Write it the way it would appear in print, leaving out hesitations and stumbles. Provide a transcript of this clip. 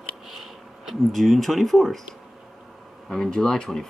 June 24th. I mean July 24th.